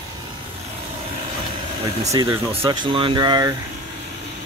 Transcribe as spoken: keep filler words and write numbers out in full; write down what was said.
You can see there's no suction line dryer.